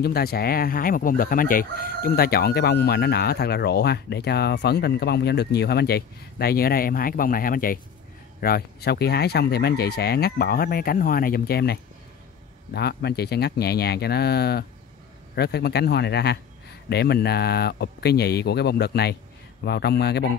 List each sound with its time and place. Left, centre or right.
0.0 s speech: left